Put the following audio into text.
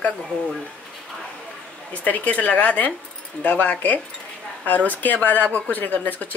का घोल इस तरीके से लगा दें दबा के, और उसके बाद आपको कुछ नहीं करना, इसको।